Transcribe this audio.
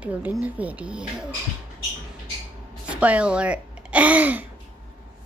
Building the video. Spoiler alert.